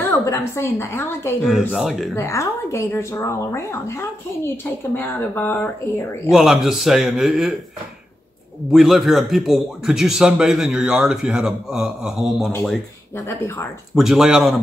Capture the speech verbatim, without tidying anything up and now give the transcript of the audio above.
No, but I'm saying the alligators. There's alligators. The alligators are all around. How can you take them out of our area? Well, I'm just saying, it, it, we live here and people, could you sunbathe in your yard if you had a, a, a home on a lake? Yeah, that'd be hard. Would you lay out on a